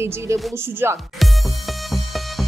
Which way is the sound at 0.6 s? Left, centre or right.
Right.